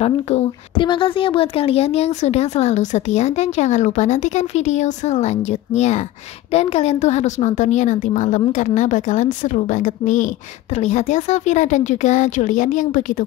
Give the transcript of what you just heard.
Ronku. Terima kasih ya buat kalian yang sudah selalu setia dan jangan lupa nantikan video selanjutnya. Dan kalian tuh harus nonton ya nanti malam karena bakalan seru banget nih. Terlihat ya Safira dan juga Julian yang begitu.